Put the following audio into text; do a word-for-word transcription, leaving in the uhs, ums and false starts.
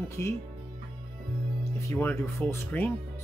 Key if you want to do full screen.